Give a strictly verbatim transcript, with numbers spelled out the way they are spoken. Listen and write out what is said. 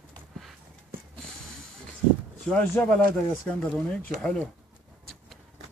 شو هالجبل هذا يا اسكندر هونيك، شو حلو.